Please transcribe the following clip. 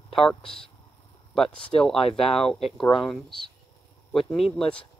Tarks, but still I vow it groans, with needless